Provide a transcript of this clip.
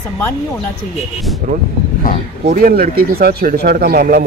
सम्मान ही होना चाहिए। रोल। हाँ, कोरियन लड़के के साथ छेड़छाड़ का मामला।